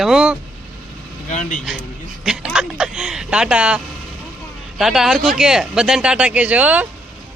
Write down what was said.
હું ગાંડી ગયો. ટાટા ટાટા હરખું કે, બધાને ટાટા કેજો.